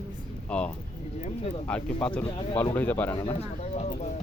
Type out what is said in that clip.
ও, আর কি পাথর বালু উঠাইতে পারে না? না।